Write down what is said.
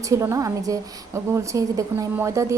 ছিল না। আমি যে বলছি যে দেখুন আমি ময়দা দিয়ে।